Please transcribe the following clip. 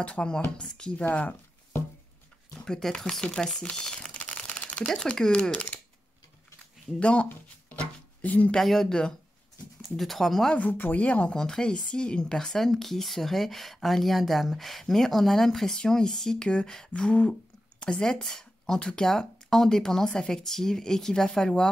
3 mois, ce qui va peut-être se passer. Peut-être que dans une période de 3 mois, vous pourriez rencontrer ici une personne qui serait un lien d'âme. Mais on a l'impression ici que vous êtes, en tout cas, en dépendance affective et qu'il va falloir